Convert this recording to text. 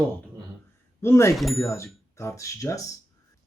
Oldu. Bununla ilgili birazcık tartışacağız.